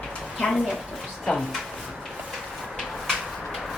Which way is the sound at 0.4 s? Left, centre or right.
Centre.